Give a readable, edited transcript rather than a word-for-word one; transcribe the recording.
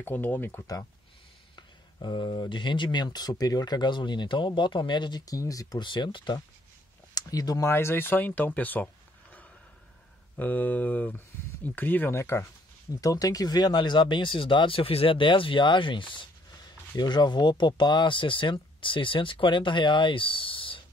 Econômico, tá? De rendimento superior que a gasolina. Então eu boto uma média de 15%, tá? E do mais é isso aí então, pessoal. Incrível, né, cara? Então tem que ver, analisar bem esses dados. Se eu fizer 10 viagens, eu já vou poupar R$ 640.